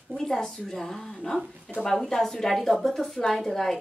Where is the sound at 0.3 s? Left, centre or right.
Centre.